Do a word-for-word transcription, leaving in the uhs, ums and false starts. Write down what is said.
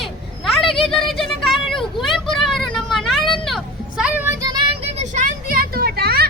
ನಾಡಗೀತ ರಚನೆಕಾರರು ಕುವೆಂಪುರವರು ನಮ್ಮ ನಾಡನ್ನು ಸರ್ವ ಜನಾಂಗದ ಶಾಂತಿಯ ತೋಟ.